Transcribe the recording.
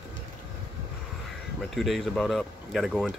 My 2 days about up. Got to go into